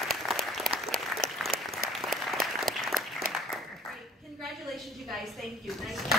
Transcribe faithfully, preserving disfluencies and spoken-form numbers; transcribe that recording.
Great. Congratulations, you guys. Thank you. Nice.